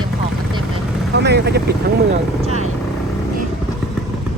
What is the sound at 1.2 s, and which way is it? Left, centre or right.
Speech, right.